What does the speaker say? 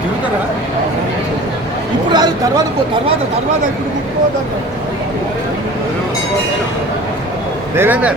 తిరుగుతారా? ఇప్పుడు కాదు, తర్వాత తర్వాత తర్వాత ఇప్పుడు ముట్టుకోవద్దు. దేవేందర్.